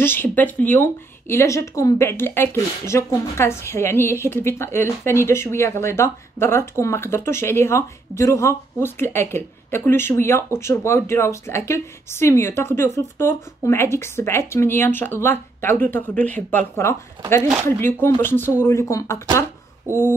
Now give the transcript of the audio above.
جوج حبات في اليوم. الا جاتكم بعد الأكل جاكم قاصح، يعني حيت الفنيده شوية غليظة ضراتكم ما قدرتوش عليها، ديروها وسط الأكل، تاكلوا شوية وتشربوها وديروها وسط الأكل، c'est mieux. تاخذوه في الفطور ومع ديك 7 8 ان شاء الله تعاودوا تاخذوا الحبة الأخرى. غادي نقلب لكم باش نصوروا لكم أكثر.